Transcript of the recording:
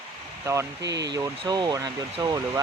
ตอนที่โยนโซ่นะครับโยนโซ่หรือว่า